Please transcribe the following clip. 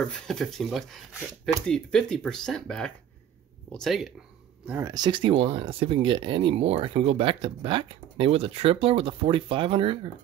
15 bucks, 50% back. We'll take it. All right, 61. Let's see if we can get any more. Can we go back to back? Maybe with a tripler with a 4,500.